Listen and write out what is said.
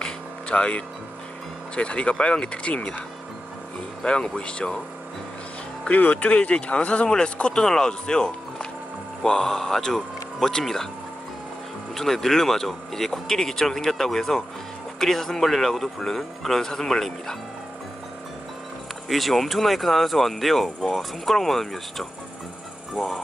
자, 제 다리가 빨간 게 특징입니다. 이 빨간 거 보이시죠? 그리고 이쪽에 이제 갱사슴벌레 수컷도 날라와줬어요. 와, 아주 멋집니다. 엄청나게 늘름하죠. 이제 코끼리 귀처럼 생겼다고 해서 코끼리 사슴벌레라고도 부르는 그런 사슴벌레입니다. 이게 지금 엄청나게 큰 하나에서 왔는데요. 와, 손가락만 합니다 진짜. 와.